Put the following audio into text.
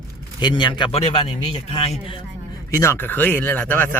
เห็นหยังกับบ่ได้ว่าอย่างนี้อยากทาย พี่น้องก็เคยเห็นเลยล่ะแต่ว่า